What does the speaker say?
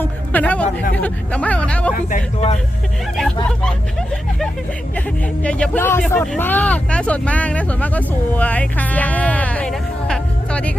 หัวหน้าวงสัมภาษณ์หัวหน้าวง แต่งตัว อย่าเพิ่ง หน้าสดมาก หน้าสดมากหน้าสดมากก็สวยค่ะ เสียงแหบหน่อยนะคะ สวัสดีค่ะ.